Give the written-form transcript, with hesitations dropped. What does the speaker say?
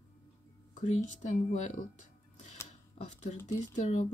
Screeched and wailed. After this the